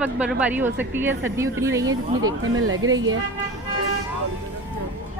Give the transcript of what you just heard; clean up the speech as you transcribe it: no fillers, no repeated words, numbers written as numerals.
वक्त बर्फ़बारी हो सकती है, सर्दी उतनी नहीं है जितनी देखने में लग रही है।